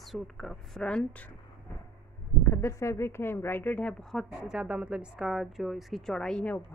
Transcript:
Suit का front खद्दर fabric है, embroidered है, बहुत ज़्यादा, मतलब इसका जो इसकी चौड़ाई है वो।